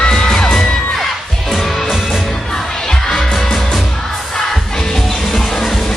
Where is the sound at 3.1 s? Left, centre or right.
Centre.